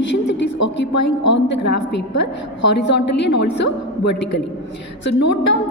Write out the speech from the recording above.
It is occupying on the graph paper horizontally and also vertically. So note down.